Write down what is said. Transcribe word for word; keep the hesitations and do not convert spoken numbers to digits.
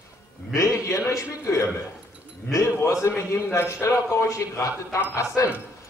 My jenož witujemy. My wozymy jim najwšelakoriše graty tam a sem.